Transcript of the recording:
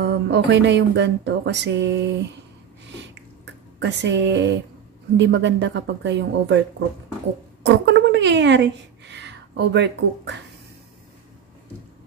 Okay na yung ganto kasi hindi maganda kapag kayong overcook. Cook, ano bang nangyayari? Overcook.